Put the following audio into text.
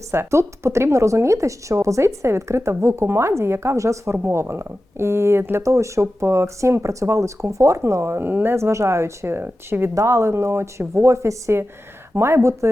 Все. Тут потрібно розуміти, що позиція відкрита в команді, яка вже сформована. І для того, щоб всім працювалось комфортно, не зважаючи, чи віддалено, чи в офісі, має бути.